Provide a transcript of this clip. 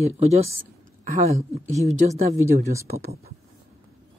Or just how he will just, that video will just pop up.